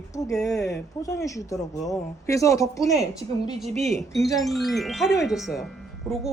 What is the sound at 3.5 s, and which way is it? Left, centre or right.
Speech, centre.